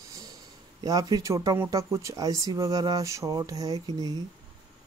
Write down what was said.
या फिर छोटा मोटा कुछ आईसी वगैरह शॉर्ट है कि नहीं।